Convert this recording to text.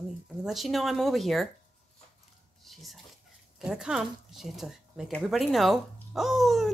Let me let you know I'm over here. She's like, gotta come. She had to make everybody know. Oh,